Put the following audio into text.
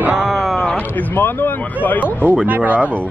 Is mine the one close? Oh, a new arrival.